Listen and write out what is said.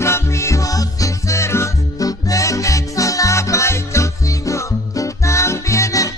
Amigos sinceros de Quetzalapa y Chilpancingo, también.